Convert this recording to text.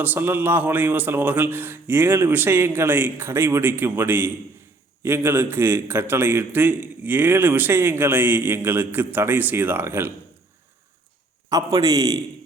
ஸல்லல்லாஹு அலைஹி வஸல்லம் அவர்கள் 7 விஷயங்களை கடைபிடிக்கும்படி எங்களுக்கு கட்டளையிட்டு 7 விஷயங்களை எங்களுக்கு தடை செய்தார்கள். அப்படி.